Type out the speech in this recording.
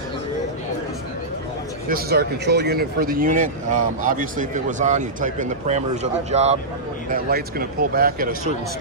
This is our control unit for the unit. Obviously, if it was on, you type in the parameters of the job. That light's gonna pull back at a certain speed.